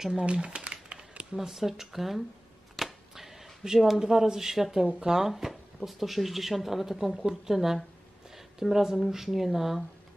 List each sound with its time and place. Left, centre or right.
0.2 s speech: right
1.3 s speech: centre
2.7 s a sound: centre
4.0 s speech: centre